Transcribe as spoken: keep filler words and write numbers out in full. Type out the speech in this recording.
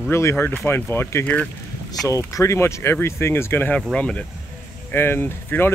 Really hard to find vodka here, so pretty much everything is gonna have rum in it. And if you're not